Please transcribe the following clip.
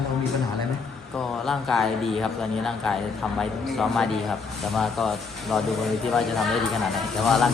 เรามีปัญหาอะไรไหม ก็ร่างกายดีครับ ตอนนี้ร่างกายทำไว้ซ้อมมาดีครับ แต่ว่าก็รอดูบนเวทีว่าจะทำได้ดีขนาดไหน แต่ว่าร่าง